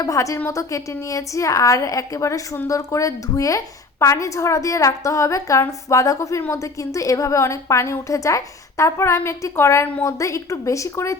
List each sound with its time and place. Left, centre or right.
0.0 s a woman's voice: left